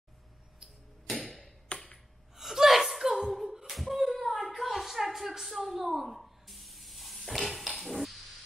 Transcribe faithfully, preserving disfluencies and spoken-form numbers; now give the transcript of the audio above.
Let's go! Oh my gosh, that took so long.